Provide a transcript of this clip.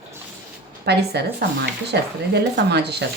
ಪರಿಸರ ಸಮಾಜಶಾಸ್ತ್ರ, ಇದೆಲ್ಲ ಸಮಾಜಶಾಸ್ತ್ರ.